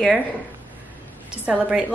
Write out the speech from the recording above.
Here to celebrate.